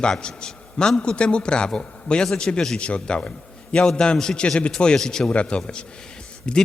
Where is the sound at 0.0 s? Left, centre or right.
Centre.